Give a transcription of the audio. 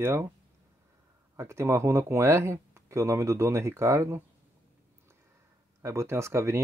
Aqui tem uma runa com R, que o nome do dono é Ricardo. Aí botei umas caveirinhas.